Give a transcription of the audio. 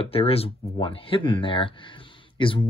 But there is one hidden there, is